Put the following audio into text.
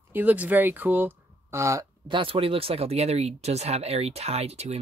He looks very cool. That's what he looks like altogether. He does have Eri tied to him.